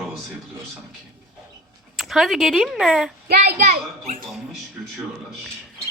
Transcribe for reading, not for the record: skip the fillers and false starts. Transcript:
Provası yapılıyor sanki. Hadi geleyim mi? Gel gel. Kuşlar toplanmış göçüyorlar.